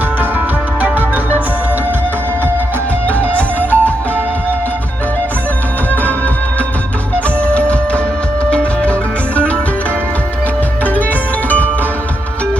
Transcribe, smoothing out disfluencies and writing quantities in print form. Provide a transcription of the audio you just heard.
(no speech)